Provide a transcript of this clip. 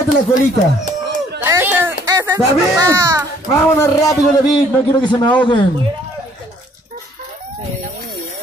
La colita. Ese es David, vámonos rápido, David, no quiero que se me ahoguen.